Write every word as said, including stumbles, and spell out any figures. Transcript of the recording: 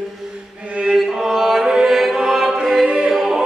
Et pare Mateo.